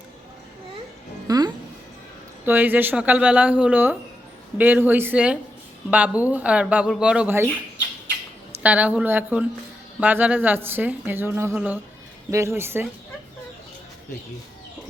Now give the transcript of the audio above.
তো এই যে সকালবেলা হলো বের হইছে বাবু আর বাবুর বড় ভাই, তারা হলো এখন বাজারে যাচ্ছে, এজন্য হলো বের হইছে।